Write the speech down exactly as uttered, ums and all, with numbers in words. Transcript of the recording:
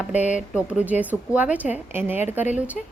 આપણે ટોપરું જે સૂકું આવે છે એને એડ કરેલું છે.